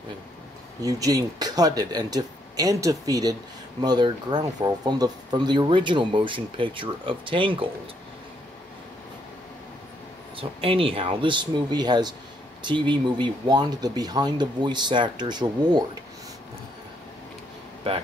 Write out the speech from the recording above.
Eugene cut it and defeated Mother Gothel from the original motion picture of Tangled. So anyhow, this movie has TV movie won the Behind the Voice Actors Award. Back.